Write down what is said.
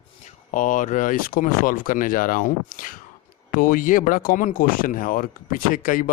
और इसको मैं सॉल्व करने जा रहा हूँ। तो ये बड़ा कॉमन क्वेश्चन है और पीछे कई बार।